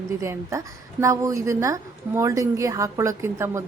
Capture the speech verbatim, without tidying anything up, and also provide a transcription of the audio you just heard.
ಬಂದಿದೆ ಅಂತ. ನಾವು ಇದನ್ನು ಮೋಲ್ಡಿಂಗ್ಗೆ ಹಾಕೊಳ್ಳೋಕ್ಕಿಂತ ಮೊದಲು.